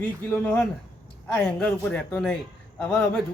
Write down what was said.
20 કિલોનો હે ને, આ હેંગર ઉપર રહેતો નહીં. હવે અમે.